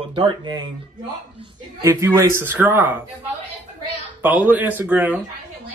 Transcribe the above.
Dart game. If you ain't subscribed, follow the Instagram.